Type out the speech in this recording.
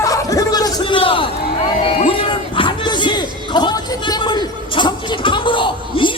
되는 것입니다. 우리는 반드시 거짓됨을 정직함으로.